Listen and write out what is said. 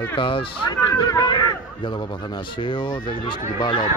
Αλτάς για τον Παπαθανασίου, δεν βρίσκει την μπάλα ο